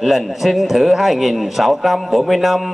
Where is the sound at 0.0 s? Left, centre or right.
Centre.